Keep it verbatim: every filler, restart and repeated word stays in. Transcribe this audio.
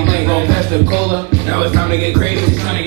Ain't gon' pass the cola. Now it's time to get crazy. Tryna